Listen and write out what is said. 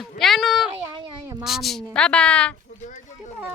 યાનું. બાબા.